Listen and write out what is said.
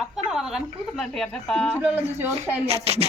అత్తన కానీ కూతురు అంటే ఎట్ట? ముసలోళ్ళని చూసి ఎవరు స్టైల్ చేస్తారు?